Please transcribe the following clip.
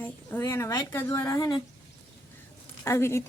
હવે એના વાટકા દ્વારા હે ને આવી રીતે.